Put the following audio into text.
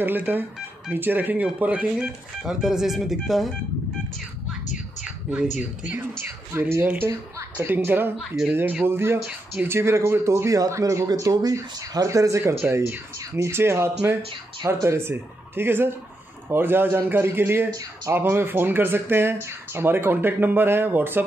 कर लेता है। नीचे रखेंगे, ऊपर रखेंगे, हर तरह से इसमें दिखता है। ये देखिए, ठीक है जी, ये रिजल्ट है। कटिंग करा, ये रिजल्ट बोल दिया। नीचे भी रखोगे तो भी, हाथ में रखोगे तो भी, हर तरह से करता है ये, नीचे हाथ में हर तरह से। ठीक है सर, और ज़्यादा जानकारी के लिए आप हमें फ़ोन कर सकते हैं। हमारे कॉन्टैक्ट नंबर है, व्हाट्सअप।